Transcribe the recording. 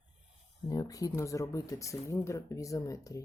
Необхідно зробити циліндр в ізометрії.